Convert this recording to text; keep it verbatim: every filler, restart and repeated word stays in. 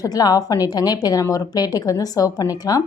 நிமிஷத்தில் ஆஃப் பண்ணிட்டேங்க. இப்போ இதை நம்ம ஒரு பிளேட்டுக்கு வந்து சர்வ் பண்ணிக்கலாம்.